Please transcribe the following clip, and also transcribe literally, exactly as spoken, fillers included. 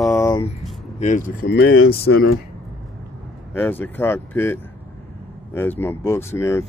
Um, here's the command center. There's the cockpit. There's my books and everything.